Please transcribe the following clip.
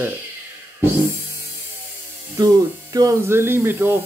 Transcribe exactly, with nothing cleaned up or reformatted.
To turn the limit of.